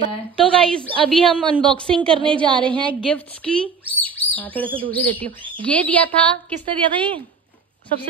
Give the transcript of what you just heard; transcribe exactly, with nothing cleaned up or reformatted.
तो गाइस अभी हम अनबॉक्सिंग करने जा रहे हैं गिफ्ट्स की। हाँ थोड़ा सा दूर से लेती हूँ। ये दिया था, किसने दिया था ये? सबसे।